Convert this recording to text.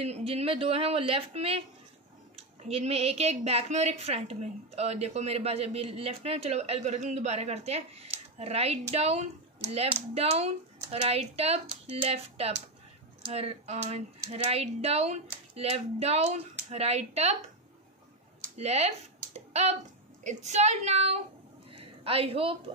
जिनमें दो हैं वो लेफ़्ट में, जिनमें एक एक बैक में और एक फ्रंट में। और देखो मेरे पास अभी लेफ़्ट में। चलो एल्गोरिथम दोबारा करते हैं। Right down, left down, right up, left up, right down, left down, right up, left up. It's solved now. I hope.